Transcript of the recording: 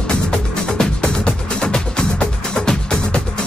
(no speech)